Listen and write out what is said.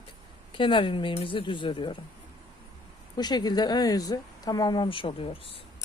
Kenar ilmeğimizi düz örüyorum. Bu şekilde ön yüzü tamamlamış oluyoruz.